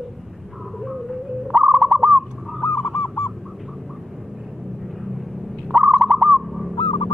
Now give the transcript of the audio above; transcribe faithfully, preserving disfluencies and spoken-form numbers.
(no speech)